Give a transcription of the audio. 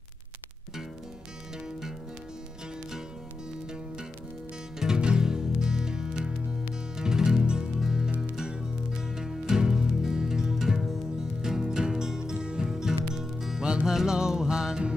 Well, hello, hon.